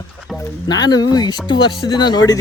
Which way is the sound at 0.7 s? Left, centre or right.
Centre.